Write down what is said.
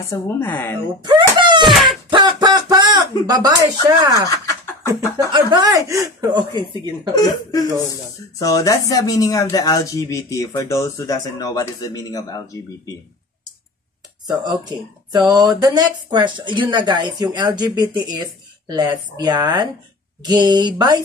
As a woman. Oh, perfect! Pak, pak, pak! Babae siya! Alright! Okay, sige na. Let's go na. So that's the meaning of the LGBT for those who doesn't know what is the meaning of LGBT. So, okay. So, the next question, yun na guys, yung LGBT is lesbian, gay,